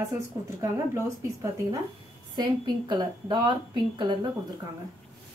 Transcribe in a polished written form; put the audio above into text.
Tassels கொடுத்துருக்காங்க. Blouse piece பார்த்தீங்கன்னா same pink colour, dark pink கலரில் கொடுத்துருக்காங்க.